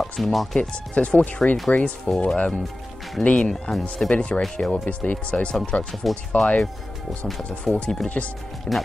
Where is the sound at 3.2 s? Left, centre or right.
Left.